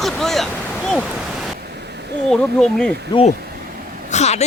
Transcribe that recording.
ขึ้นเลยอ่ะ โอ้ โอ้ท่านผู้ชมนี่ดู ขาดได้